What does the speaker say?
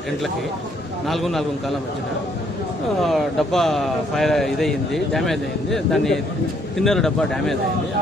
గంటలకి 4-4:15 మధ్యన డబ్బా ఫైర్ ఇదయ్యింది, డ్యామేజ్ అయ్యింది. దాన్ని తిన్నర డబ్బా డ్యామేజ్ అయ్యింది.